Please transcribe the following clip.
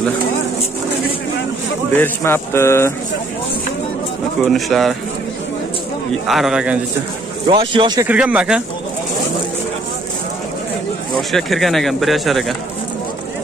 Berishmabdi. Ko'rinishlari ariq ekan jicha. Yoshga kirganmi aka? Yoshga kirgan ekan, 1 yashar ekan.